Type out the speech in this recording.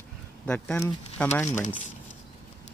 The Ten Commandments.